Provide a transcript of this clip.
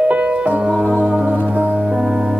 Вдох.